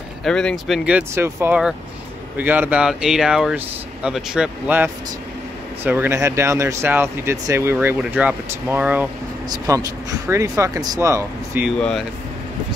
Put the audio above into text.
Everything's been good so far. We got about 8 hours of a trip left, so we're gonna head down there south. He did say we were able to drop it tomorrow. This pump's pretty fucking slow. If you